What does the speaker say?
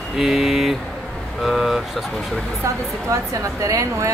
I šta smo još rekli? Sada situacija na terenu.